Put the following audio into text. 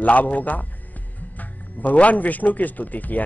लाभ होगा। भगवान विष्णु की स्तुति किया।